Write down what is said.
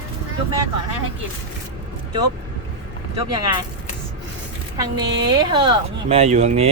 จุ๊บแม่ก่อนให้กิน จุ๊บ จุ๊บยังไง ทางนี้เหอะ แม่อยู่ทางนี้